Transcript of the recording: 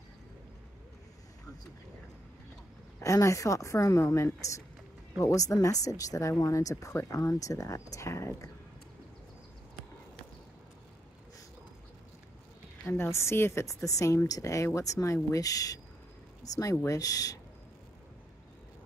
And I thought for a moment, what was the message that I wanted to put onto that tag? And I'll see if it's the same today. What's my wish? What's my wish?